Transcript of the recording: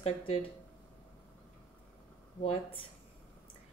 Expected. What?